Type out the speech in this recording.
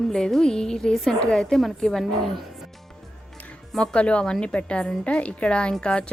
లేదు. ఈ రీసెంట్గా అయితే మనకి ఇవన్నీ మొక్కలు అవన్నీ పెట్టారంట. ఇక్కడ ఇంకా.